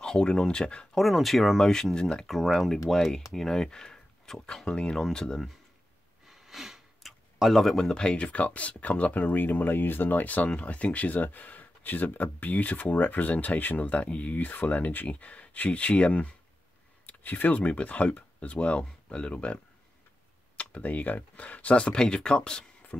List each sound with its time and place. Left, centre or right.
0.0 s speech: centre
0.9 s speech: centre
1.6 s speech: centre
2.2 s speech: centre
4.6 s speech: left
4.9 s speech: centre
6.2 s speech: centre